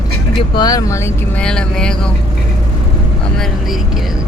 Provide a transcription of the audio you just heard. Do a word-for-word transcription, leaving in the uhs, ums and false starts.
இங்கே பார், மலைக்கு மேலே மேகம் அமர்ந்து இருக்கிறது.